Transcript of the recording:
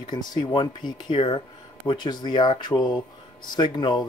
You can see one peak here, which is the actual signal.